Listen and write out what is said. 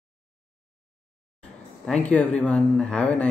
Thank you everyone. Have a nice.